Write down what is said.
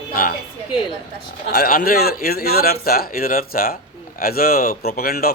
ಅಂದರೆ ಇದರ ಅರ್ಥ ಆ್ಯಸ್ ಅ ಪ್ರೊಪಗಂಡ.